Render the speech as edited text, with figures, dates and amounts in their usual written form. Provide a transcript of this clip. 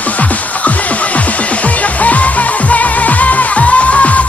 (no speech)